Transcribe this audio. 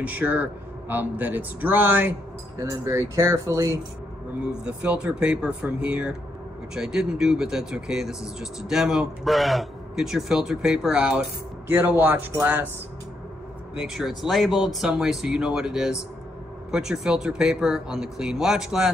Ensure that it's dry, and then very carefully remove the filter paper from here, which I didn't do, but that's okay. This is just a demo. Bruh. Get your filter paper out, get a watch glass, make sure it's labeled some way so you know what it is. Put your filter paper on the clean watch glass.